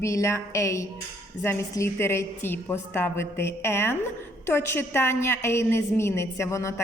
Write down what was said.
Біля A замість літери T поставити N, то читання A не зміниться, воно.